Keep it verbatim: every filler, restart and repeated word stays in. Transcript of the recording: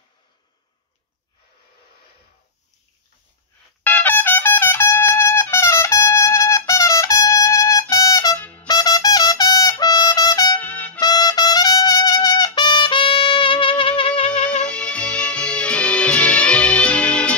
(no speech)